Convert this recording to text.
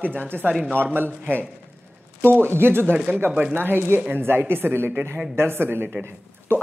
जांचें सारी नॉर्मल है, तो ये जो धड़कन का बढ़ना है ये एंजाइटी से रिलेटेड है, डर से रिलेटेड है। तो।